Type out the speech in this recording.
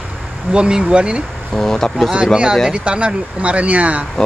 2 mingguan ini. Oh, tapi udah subur banget ya. Ada di tanah kemarinnya.